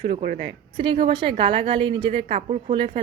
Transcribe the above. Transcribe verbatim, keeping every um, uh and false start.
শুরু করে দেয়। শ্রেণীকক্ষ ভাষায় গালাগালি, নিজেদের কাপড় খুলে ফেলা।